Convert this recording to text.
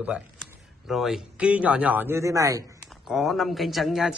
Vậy. Rồi, kỳ nhỏ nhỏ như thế này, có 5 cánh trắng nha.